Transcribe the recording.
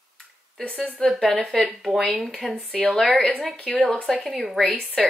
This is the Benefit Boi-ing Concealer. Isn't it cute? It looks like an eraser.